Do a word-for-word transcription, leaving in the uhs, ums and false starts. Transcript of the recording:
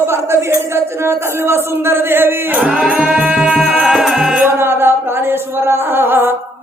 భర్త వేడికొచ్చిన తల్లి వసుంధర దేవి, ఓ నాదా ప్రాణేశ్వర.